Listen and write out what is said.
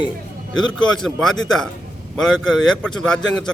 ఎదుర్కోవాల్సిన బాధ్యత మన యొక్క ఏర్పరిచిన రాజ్యాంగ.